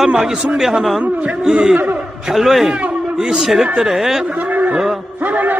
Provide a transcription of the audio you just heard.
마귀 숭배하는 이 팔로의 이 세력들의.